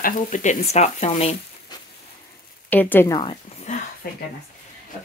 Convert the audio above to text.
I hope it didn't stop filming. It did not. Oh, thank goodness.